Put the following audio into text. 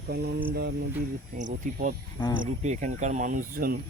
অলকানন্দা নদীর গতিপথ রূপে এখানকার মানুষজন।